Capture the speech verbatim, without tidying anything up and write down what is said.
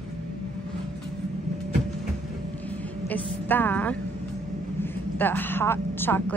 Está the hot chocolate.